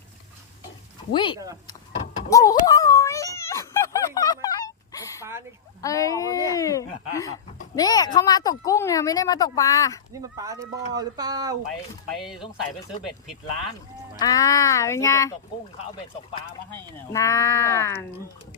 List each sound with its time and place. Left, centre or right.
1.1 s speech: centre
2.3 s a sound: centre
5.8 s speech: centre
10.2 s speech: centre
12.1 s speech: centre
14.2 s speech: centre
16.7 s speech: centre